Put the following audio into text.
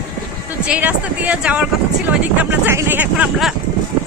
তো যেই রাস্তা দিয়ে যাওয়ার কথা ছিল ওই দিক দিয়ে আমরা যাই নাই, এখন আমরা।